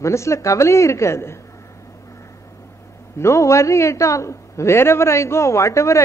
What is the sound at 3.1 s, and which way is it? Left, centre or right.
A man's voice, left.